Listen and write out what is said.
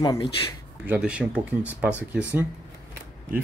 Ultimamente, já deixei um pouquinho de espaço aqui assim. E